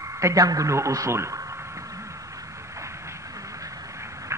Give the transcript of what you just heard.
Te jànguloo usul.